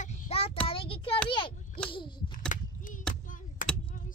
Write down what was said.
دا تاریکی کمیه.